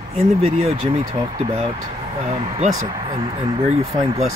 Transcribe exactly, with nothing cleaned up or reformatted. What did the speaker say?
In the video, Jimmy talked about um, blessing and, and where you find blessing.